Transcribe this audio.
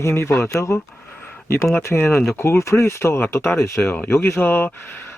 힘입어가지고 이번 같은 경우에는 이제 구글 플레이 스토어가 또 따로 있어요. 여기서.